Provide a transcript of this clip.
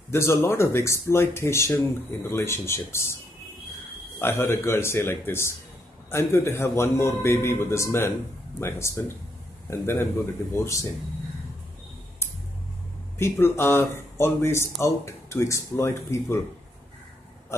There's a lot of exploitation in relationships. I heard a girl say like this, I'm going to have one more baby with this man, my husband, and then I'm going to divorce him. People are always out to exploit people.